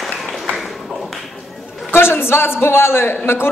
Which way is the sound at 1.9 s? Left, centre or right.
Left.